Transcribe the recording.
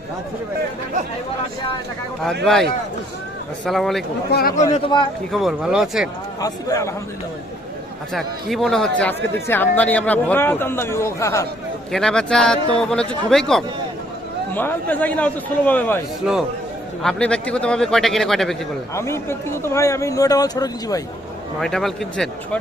আজ ভাই, আসসালামু আলাইকুম, কি খবর, ভালো আছেন? আছি ভাই, আলহামদুলিল্লাহ ভাই। আচ্ছা, কি মনে হচ্ছে আজকে দেখছি আমদানি আমরা ভরপুর, আমদানি ওঘাত। কেনা বেচা তো মনে হচ্ছে খুবই কম। মাল বেচা কিনা হচ্ছে স্লো ভাবে ভাই। স্লো। আপনি ব্যক্তিগতভাবে কয়টা কিনে কয়টা বিক্রি করলেন? আমি ব্যক্তিগত ভাই, আমি 9টা মাল ছোট কিনছি ভাই। 9টা মাল কিনছেন?